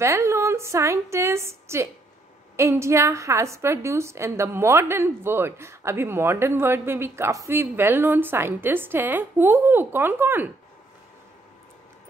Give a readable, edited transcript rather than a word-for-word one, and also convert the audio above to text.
Well known scientist India has produced in the modern world. अभी modern world में भी काफ़ी well known scientist हैं। हु कौन कौन?